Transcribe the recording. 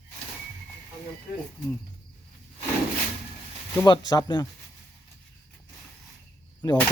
ทำยามขึ้น คือว่าสับเนี่ย มันออก